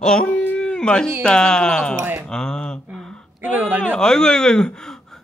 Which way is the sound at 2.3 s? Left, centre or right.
Centre.